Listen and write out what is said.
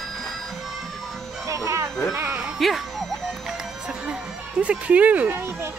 They have the mask. Yeah. These are cute.